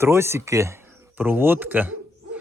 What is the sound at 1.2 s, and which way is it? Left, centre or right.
Speech, right.